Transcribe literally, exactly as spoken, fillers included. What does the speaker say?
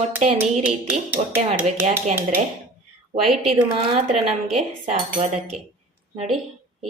ಮೊಟ್ಟೆಯನ್ನು ಈ ರೀತಿ ಒಟ್ಟೆ ಮಾಡಬೇಕು, ಯಾಕೆ ಅಂದರೆ ವೈಟ್ ಇದು ಮಾತ್ರ ನಮಗೆ ಸಾಕು ಅದಕ್ಕೆ. ನೋಡಿ.